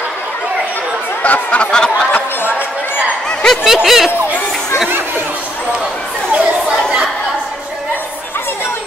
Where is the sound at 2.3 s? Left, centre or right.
Left.